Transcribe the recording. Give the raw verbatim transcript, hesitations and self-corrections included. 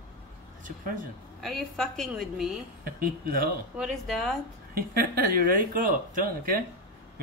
That's your present. Are you fucking with me? No. What is that? You ready? Go. Done, okay?